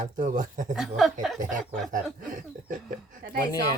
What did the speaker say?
ามตัวบ่ บ่ให้แตกว่าซั่น จะได้สอง